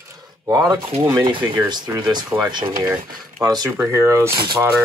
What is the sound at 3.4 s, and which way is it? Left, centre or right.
Speech, right.